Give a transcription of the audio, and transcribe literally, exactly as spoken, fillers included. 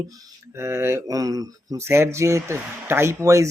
Sir যে type wise.